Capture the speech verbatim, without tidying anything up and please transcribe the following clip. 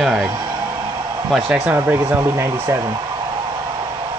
Card. Watch, next time I break, it's gonna be ninety-seven.